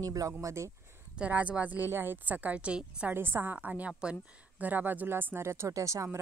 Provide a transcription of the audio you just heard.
ब्लॉगमध्ये. तर आज वाजलेले आहेत सकाळचे 6:30 आणि आपण घराबाजूला असणाऱ्या छोट्याशा.